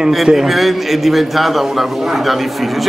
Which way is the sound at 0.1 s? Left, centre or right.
Centre.